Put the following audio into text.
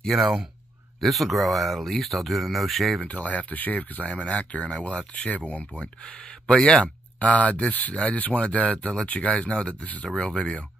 You know, this will grow out at least. I'll do the no shave until I have to shave because I am an actor and I will have to shave at one point. But yeah, I just wanted to let you guys know that this is a real video.